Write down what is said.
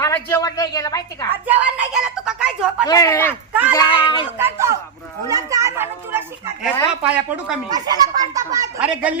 मला जेवण नाही गेलं माहिती का? आज जेवण नाही गेलं तुका काय झोपत ए, होतं का? काय करतो? तुला काय म्हणू, तुला शिकत ए, तो पाया पडू का मी? कशाला पडता पाय तू? अरे गल्ली.